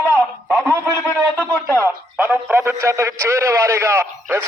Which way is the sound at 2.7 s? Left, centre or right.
Right.